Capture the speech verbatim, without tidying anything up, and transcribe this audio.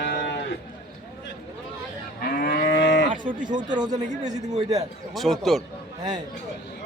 আটষট্টি সত্তর হচ্ছে নাকি বেশি দিব ওইটা। সত্তর। হ্যাঁ।